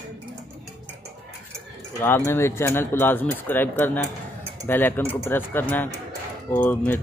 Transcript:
और आपने मेरे चैनल को लाजमी सब्सक्राइब करना है, बेल आइकन को प्रेस करना है और मेरे।